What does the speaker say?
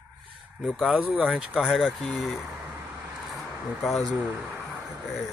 No meu caso, a gente carrega aqui, no caso,